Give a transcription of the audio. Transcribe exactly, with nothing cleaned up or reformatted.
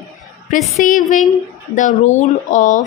Perceiving the role of